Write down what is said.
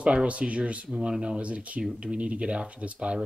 Viral seizures, we want to know, is it acute? Do we need to get after this virus?